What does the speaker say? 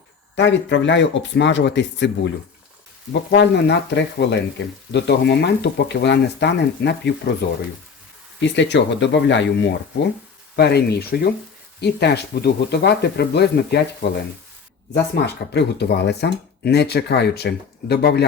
Та відправляю обсмажуватись цибулю. Буквально на 3 хвилинки, до того моменту, поки вона не стане напівпрозорою. Після чого додаю моркву, перемішую і теж буду готувати приблизно 5 хвилин. Засмажка приготувалася, не чекаючи, додаю.